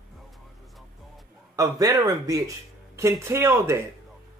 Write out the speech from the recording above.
A veteran bitch can tell that.